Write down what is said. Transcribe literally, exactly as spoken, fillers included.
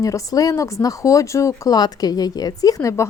Рослинок знаходжу кладки яєць. Їх небагато.